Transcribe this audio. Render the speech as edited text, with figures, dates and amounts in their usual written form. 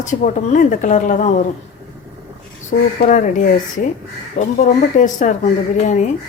அரைச்சி போட்டோம்னா இந்த கலரில் தான் வரும். சூப்பராக ரெடி ஆயிடுச்சு. ரொம்ப ரொம்ப டேஸ்ட்டாக இருக்கும் இந்த பிரியாணி.